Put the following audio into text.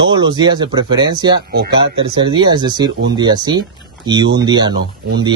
Todos los días de preferencia o cada tercer día, es decir, un día sí y un día no. Un día.